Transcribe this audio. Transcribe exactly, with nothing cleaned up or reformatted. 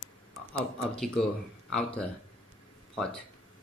Optical outer port.